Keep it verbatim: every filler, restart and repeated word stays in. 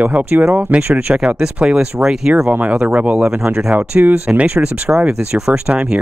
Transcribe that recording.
Helped you at all. Make sure to check out this playlist right here of all my other Rebel eleven hundred how-tos, and make sure to subscribe if this is your first time here.